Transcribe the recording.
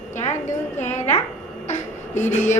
জাদু খেলা। ইড়িয়ে।